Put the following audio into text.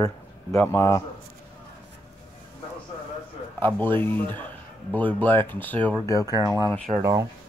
Got my I Bleed blue, black, and silver Go Carolina shirt on.